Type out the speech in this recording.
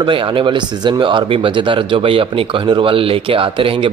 भाई आने वाले सीजन में और भी मजेदार जो भाई अपनी कोहिनूर वाले लेके आते रहेंगे।